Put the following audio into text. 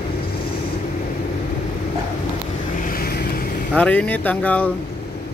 Hari ini tanggal